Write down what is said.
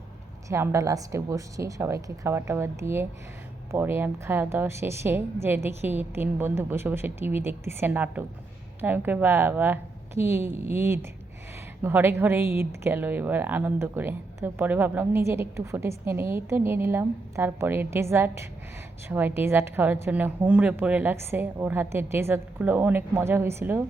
যে আমরা লাস্টে বসছি, সবাইকে খাবার টাবার দিয়ে পরে আমি খাওয়া দাওয়া শেষে যে দেখি তিন বন্ধু বসে বসে টিভি দেখতেছে নাটক। আমি কই বাবা কি ঈদ, ঘরে ঘরে ঈদ গেল এবার আনন্দ করে। তো পরে ভাবলাম নিজের একটু ফুটেজ নিয়ে নিই, এই তো নিয়ে নিলাম। তারপরে ডেজার্ট, সবাই ডেজার্ট খাওয়ার জন্য হুমড়ে পড়ে লাগছে। ওর হাতে ডেজার্টগুলো অনেক মজা হয়েছিল।